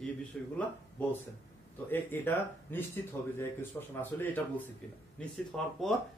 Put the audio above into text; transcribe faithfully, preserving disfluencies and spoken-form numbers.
এই বিষয়গুলা বলছেন। তো এটা নিশ্চিত হবে যে অ্যাকিউজড পারসন আসলে এটা বলছে কিনা। নিশ্চিত হওয়ার পর।